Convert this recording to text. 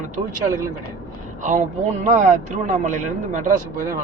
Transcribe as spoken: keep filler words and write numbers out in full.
தொழிற்சாலைகளும் கிடையாது. அவங்க போகணுன்னா திருவண்ணாமலையிலேருந்து மெட்ராஸுக்கு போய் தான்.